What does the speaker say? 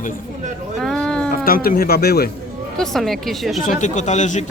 A w tamtym chyba były. Tu są jakieś jeszcze. Tu są tylko talerzyki.